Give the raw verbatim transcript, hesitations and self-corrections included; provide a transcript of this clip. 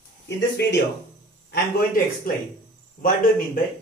In this video, I am going to explain what do you mean by